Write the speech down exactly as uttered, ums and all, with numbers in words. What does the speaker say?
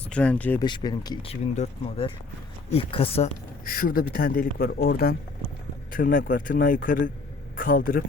Citroen C beş benimki iki bin dört model. İlk kasa. Şurada bir tane delik var. Oradan tırnak var. Tırnağı yukarı kaldırıp.